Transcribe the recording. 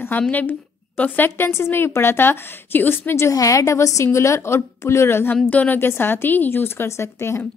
हमने भी perfect tenses में भी पढ़ा था कि उसमें जो हैड है वो सिंगुलर और प्लूरल हम दोनों के साथ ही यूज कर सकते हैं।